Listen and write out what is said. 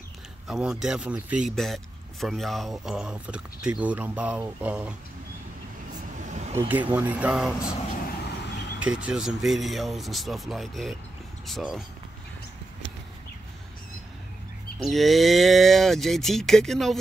I want definitely feedback from y'all, for the people who don't buy, who get one of these dogs, pictures and videos and stuff like that. So, yeah, JT cooking over.